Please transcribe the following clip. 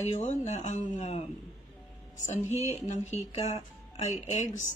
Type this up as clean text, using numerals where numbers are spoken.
Na ang sanhi ng hika ay eggs.